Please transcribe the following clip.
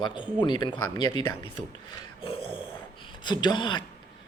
ว่าคู่นี้เป็นความเงียบที่ดังที่สุดโอ้โห สุดยอด